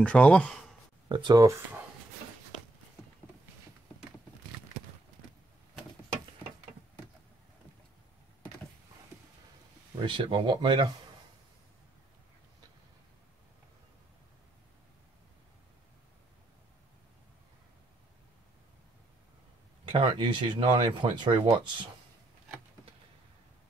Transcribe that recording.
Controller. That's off. Reset my wattmeter. Current usage 19.3 watts.